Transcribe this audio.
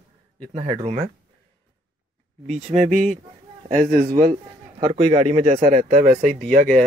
इतना हेडरूम है। बीच में भी एज यूजुअल हर कोई गाड़ी में जैसा रहता है वैसा ही दिया गया है।